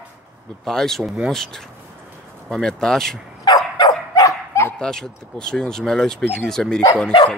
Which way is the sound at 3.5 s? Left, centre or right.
Left.